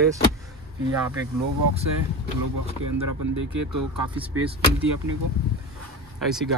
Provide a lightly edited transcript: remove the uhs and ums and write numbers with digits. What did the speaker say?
यहाँ पे एक ग्लो बॉक्स है, ग्लो बॉक्स के अंदर अपन देखें तो काफ़ी स्पेस मिलती है अपने को। ऐसी।